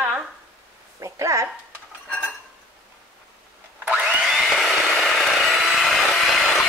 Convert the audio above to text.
A mezclar.